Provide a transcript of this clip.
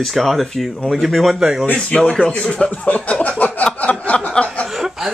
God, if you only give me one thing, let me smell a girl's butthole. I